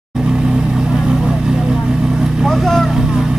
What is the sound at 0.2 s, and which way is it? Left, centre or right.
Vehicle, centre.